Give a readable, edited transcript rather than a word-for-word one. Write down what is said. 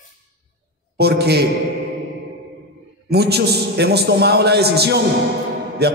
Porque muchos hemos tomado la decisión de